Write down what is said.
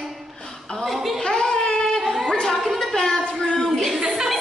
Oh, hey, we're talking in the bathroom.